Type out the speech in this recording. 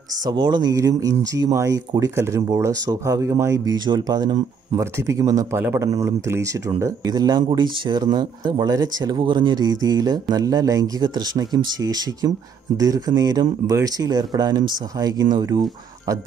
സവോള നീരും ഇഞ്ചിയുമായി കൂടിക്കലരുമ്പോൾ സ്വാഭാവികമായി ബീജോത്പാദനം വർദ്ധിപ്പിക്കുമെന്ന് പല പഠനങ്ങളും തെളിയിച്ചിട്ടുണ്ട്. ഇതെല്ലാം കൂടി ചേർന്ന് വളരെ ചെലവ് കുറഞ്ഞ രീതിയിൽ നല്ല ലൈംഗിക തൃഷ്ണയ്ക്കും ശേഷിക്കും ദീർഘനേരം വേഴ്ചയിലേർപ്പെടാനും സഹായിക്കുന്ന ഒരു